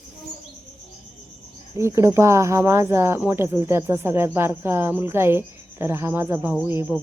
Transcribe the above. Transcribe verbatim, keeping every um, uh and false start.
इकडं पहा, हा माझा मोठ्या चुलत्याचा सगळ्यात बारका मुलगा आहे. तर हा माझा भाऊ आहे. बबलू.